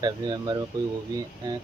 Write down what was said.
Family member में कोई वो भी हैं।